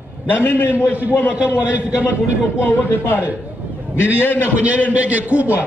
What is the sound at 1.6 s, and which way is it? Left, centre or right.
Speech, centre.